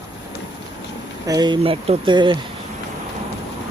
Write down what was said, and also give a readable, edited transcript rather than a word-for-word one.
এই মেট্রোতে।